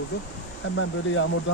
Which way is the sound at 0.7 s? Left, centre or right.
Left.